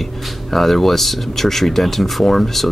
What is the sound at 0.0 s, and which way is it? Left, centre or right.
Speech, centre.